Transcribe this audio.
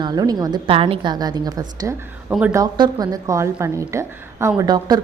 நீங்கள் வந்து பேனிக் ஆகாதீங்க. ஃபஸ்ட்டு உங்கள் டாக்டருக்கு வந்து கால் பண்ணிவிட்டு அவங்க டாக்டர்.